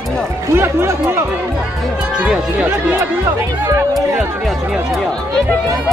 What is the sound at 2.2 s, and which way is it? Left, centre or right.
Speech, centre.